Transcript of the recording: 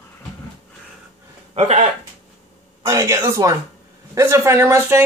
Okay, let me get this one. This is a Fender Mustang.